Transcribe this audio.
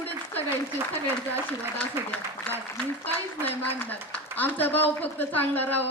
एवढेच सगळ्यांचे आशीर्वाद असू द्या, बस. मी काहीच नाही मागणार. आमचा भाऊ फक्त चांगला राहावा.